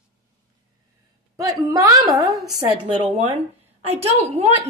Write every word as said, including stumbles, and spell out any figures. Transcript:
But Mama, said little one, I don't want